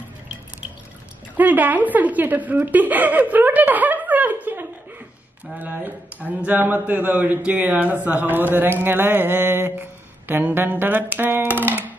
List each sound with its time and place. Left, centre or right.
1.3 s a man's voice: right